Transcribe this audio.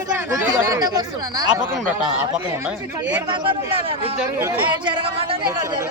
ఆ పక్కన ఉండట, ఆ పక్కన ఉండ. ఏ పక్కన ఉండాలన్నా? జరగమంటే ఇక్కడ.